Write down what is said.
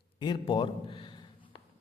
এরপর।